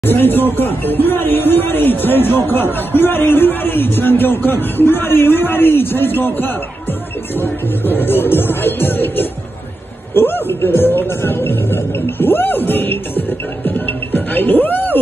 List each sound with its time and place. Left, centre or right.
0.0 s speech: left
13.7 s music: left